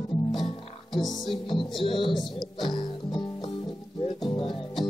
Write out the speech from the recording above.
I can see just fine. Just fine.